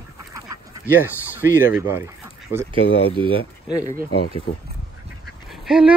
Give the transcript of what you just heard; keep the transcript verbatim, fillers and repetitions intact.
Yes, feed everybody. Was it because I'll do that? Yeah, you're good. Oh, okay, cool. Hello.